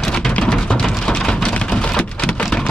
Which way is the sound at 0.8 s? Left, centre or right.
Left.